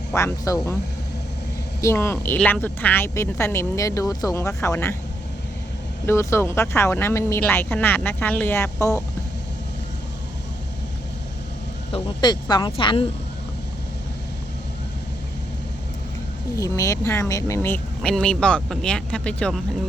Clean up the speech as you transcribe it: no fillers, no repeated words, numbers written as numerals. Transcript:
ความสูง จริงอีลำสุดท้ายเป็นสนิมเนี่ยดูสูงกว่าเขานะ ดูสูงกว่าเขานะ มันมีหลายขนาดนะคะ เรือโป๊ะ สูงตึกสองชั้น 4 เมตร 5 เมตรมันมีบอกตรงเนี้ยท่านผู้ชมมัน